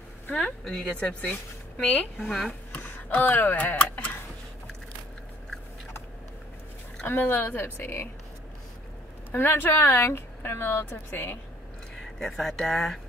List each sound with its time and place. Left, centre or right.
0.4 s speech: centre
0.9 s speech: centre
2.1 s speech: centre
2.7 s speech: left
7.1 s speech: left
9.3 s a woman's voice: left
11.9 s speech: centre